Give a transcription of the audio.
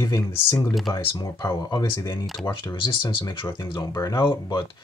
Giving the single device more power. Obviously, they need to watch the resistance to make sure things don't burn out, but